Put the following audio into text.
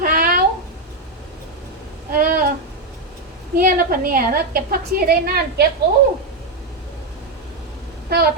าว เออ เฮียแล้วพะเนี่ยแล้วเก็บผักชีได้นานเก็บโอ้ ถ้าว่า